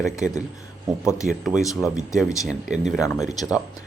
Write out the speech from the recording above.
കിഴക്കേതിൽ 38 വയസ്സുള്ള വിദ്യാ വിജയൻ എന്നിവരാണ് മരിച്ചത്.